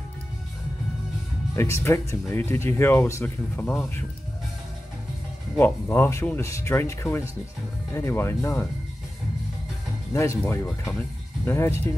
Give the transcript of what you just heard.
Expecting me? Did you hear I was looking for Marshall? What, Marshall? A strange coincidence. Anyway, no. That isn't why you were coming. Now, how did you